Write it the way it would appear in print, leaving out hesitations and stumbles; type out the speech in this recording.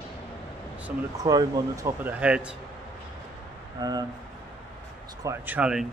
Some of the chrome on the top of the head. It's quite a challenge.